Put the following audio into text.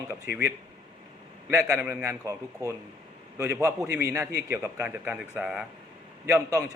กับชีวิต และการดำเนินงานของทุกคน โดยเฉพาะผู้ที่มีหน้าที่เกี่ยวกับการจัดการศึกษา ย่อมต้อง